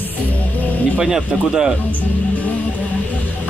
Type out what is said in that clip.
Непонятно, куда.